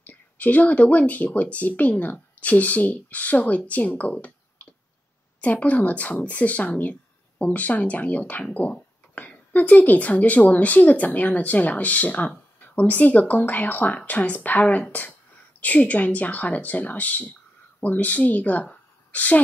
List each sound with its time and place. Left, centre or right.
0.0 s a woman's voice: left